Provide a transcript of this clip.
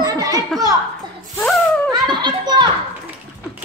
ما بحبه، ما بحبه.